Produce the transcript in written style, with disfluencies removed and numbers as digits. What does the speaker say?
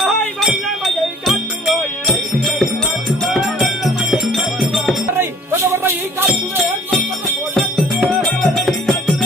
வல்லமையை காட்டுவாய். பகவரை காட்டுவேன்.